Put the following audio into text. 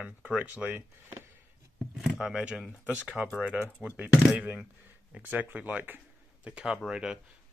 Correctly, I imagine this carburetor would be behaving exactly like the carburetor.